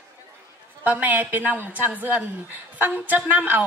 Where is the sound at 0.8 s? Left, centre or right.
Right.